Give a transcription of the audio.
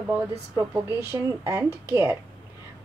About this propagation and care.